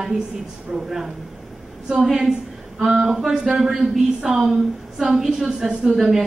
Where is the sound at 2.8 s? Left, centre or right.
Centre.